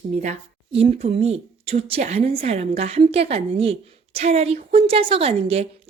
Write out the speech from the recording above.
인품이 좋지 않은 사람과 함께 가느니 차라리 혼자서 가는 게